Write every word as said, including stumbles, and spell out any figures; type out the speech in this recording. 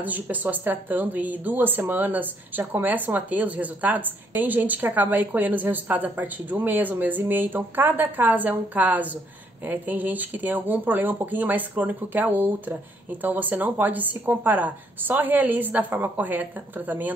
De pessoas tratando e duas semanas já começam a ter os resultados. Tem gente que acaba aí colhendo os resultados a partir de um mês, um mês e meio. Então, cada caso é um caso. É, tem gente que tem algum problema um pouquinho mais crônico que a outra. Então, você não pode se comparar. Só realize da forma correta o tratamento.